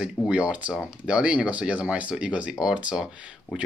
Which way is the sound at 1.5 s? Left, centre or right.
Right.